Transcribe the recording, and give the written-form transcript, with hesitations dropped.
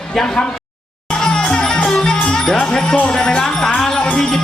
ยังทำ เดี๋ยวเพชรโก้ได้ไปล้างตาแล้ววันที่